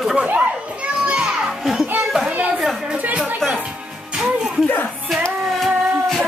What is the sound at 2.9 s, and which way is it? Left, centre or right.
Chatter, right.